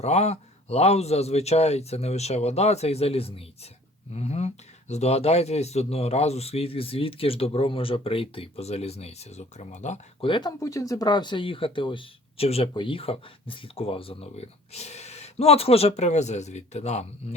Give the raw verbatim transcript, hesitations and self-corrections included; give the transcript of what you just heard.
Лагус зазвичай це не лише вода, це й залізниця. Угу. Здогадайтесь одного разу, звідки, звідки ж добро може прийти по залізниці, зокрема, да? Куди там Путін зібрався їхати ось? Чи вже поїхав, не слідкував за новинами. Ну, от, схоже, привезе звідти, да.